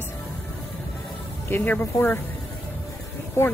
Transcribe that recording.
Get here before 4.